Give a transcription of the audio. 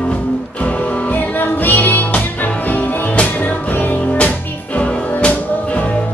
And I'm bleeding, and I'm bleeding, and I'm bleeding right before the Lord.